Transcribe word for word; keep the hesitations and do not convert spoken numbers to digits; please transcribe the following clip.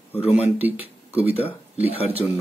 Romantic কবিতা লেখার জন্য।